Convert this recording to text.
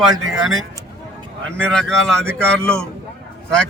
Municipality కానీ అన్ని రకాల అధికారులు.